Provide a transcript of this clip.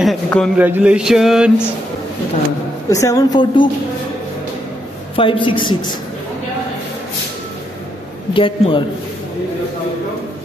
Congratulations. 742566. Get more.